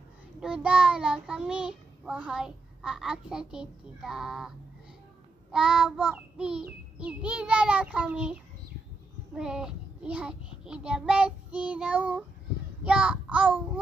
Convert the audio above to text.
Dudahlah kami, wahai Al-Aqsa tercinta. Ya Rabbi, izinkanlah kami melihat indah Masjid Nabawi. Ya Allah.